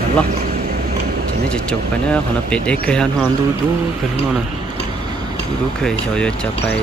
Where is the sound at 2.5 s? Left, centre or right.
Centre.